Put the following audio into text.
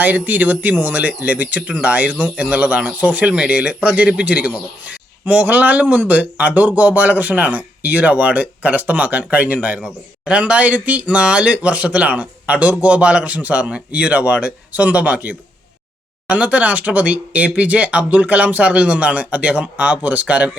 2023 ലഭിച്ചിട്ടുണ്ടായിരുന്നു എന്നുള്ളതാണ് സോഷ്യൽ മീഡിയയിൽ പ്രചരിപ്പിച്ചിരിക്കുന്നത്. മോഹൻലാലിന് മുൻപ് അടൂർ ഗോപാലകൃഷ്ണനാണ് ഈ ഒരു അവാർഡ് കരസ്ഥമാക്കാൻ കഴിഞ്ഞിട്ടുണ്ടായിരുന്നത്. 2004 വർഷത്തിലാണ് അടൂർ ഗോപാലകൃഷ്ണൻ സാറിന് ഈ ഒരു അവാർഡ് സ്വന്തമാക്കിയത്. അന്നത്തെ രാഷ്ട്രപതി APJ Abdul Kalam സാറിൽ നിന്നാണ് അദ്ദേഹം ആ പുരസ്കാരം.